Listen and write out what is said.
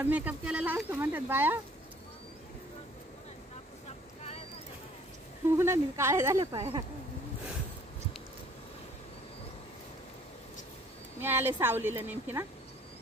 Makeup केलेला असतो म्हणतात बाया, उन्हाने काळे झाले पाया. मी आले सावलीला नेमकी ना.